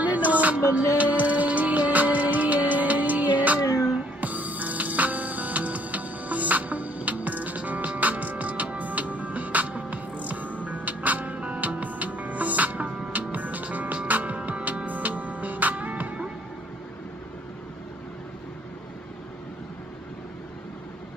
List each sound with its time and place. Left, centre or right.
0.0 s music: right